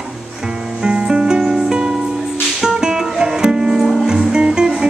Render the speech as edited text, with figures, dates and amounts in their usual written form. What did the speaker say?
(no speech)